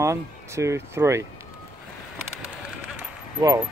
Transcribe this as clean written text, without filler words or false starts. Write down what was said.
1, 2, 3. Whoa.